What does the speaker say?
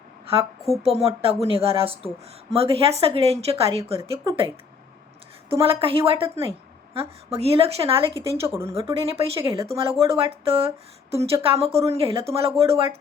हा खूप मोठा गुन्हेगार असतो. मग ह्या सगळ्यांचे कार्यकर्ते कुठं आहेत? तुम्हाला काही वाटत नाही? हां, मग इलेक्शन आलं की त्यांच्याकडून गटुड्याने पैसे घ्यायला तुम्हाला गोड वाटतं, तुमचे कामं करून घ्यायला तुम्हाला गोड वाटतं.